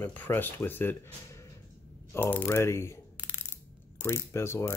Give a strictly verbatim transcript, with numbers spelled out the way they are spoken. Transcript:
Impressed with it already. Great bezel.